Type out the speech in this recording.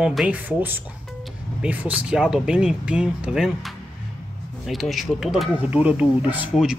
Bem fosco, bem fosqueado, ó, bem limpinho, tá vendo? Então a gente tirou toda a gordura dos forros de